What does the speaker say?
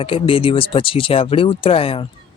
કે 2 દિવસ પછી છે આપણી ઉત્તરાયણ.